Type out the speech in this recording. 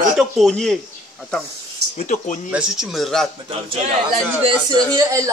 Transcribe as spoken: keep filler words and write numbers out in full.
Je te cogner. Attends. Je te cogner. Mais si tu me rates, L'anniversaire est là.